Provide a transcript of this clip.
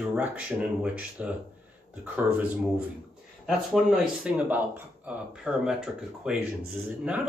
Direction in which the curve is moving. That's one nice thing about parametric equations, is it not